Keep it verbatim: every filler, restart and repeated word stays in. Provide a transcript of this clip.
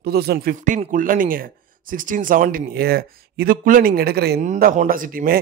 Two thousand ஃபிஃப்டீன்குள்ளே நீங்கள் sixteen seventeen இதுக்குள்ளே நீங்கள் எடுக்கிற எந்த ஹோண்டா சிட்டியுமே.